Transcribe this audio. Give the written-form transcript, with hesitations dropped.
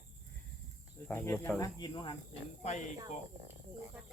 ฝาก เฮ็ดหยังนะกินว่าหั่นเห็นไฟเกาะ